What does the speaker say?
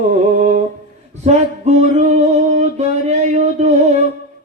ಸದ್ಗುರು ದೊರೆಯುವುದು.